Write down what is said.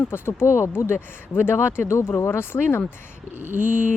Поступово буде видавати добриво рослинам і.